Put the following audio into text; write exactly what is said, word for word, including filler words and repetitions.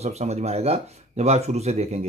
सब समझ में आएगा जब आप शुरू से देखेंगे।